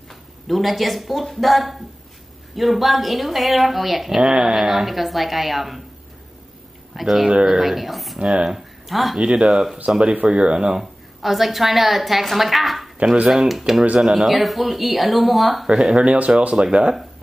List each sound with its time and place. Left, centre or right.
0.1 s speech: centre
7.0 s speech: centre
9.2 s speech: right
10.8 s a woman's voice: centre
15.6 s speech: centre
16.0 s speech: right